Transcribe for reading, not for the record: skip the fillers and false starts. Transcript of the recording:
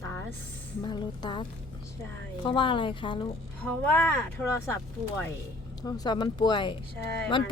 ตัส มาโลตัส ใช่ เพราะว่าอะไรคะลูก เพราะว่าโทรศัพท์ป่วย โทรศัพท์มันป่วย ใช่ มัน